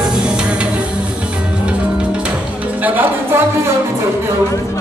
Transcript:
Ẹ̀bá mi tọ́jú omi tèmi o.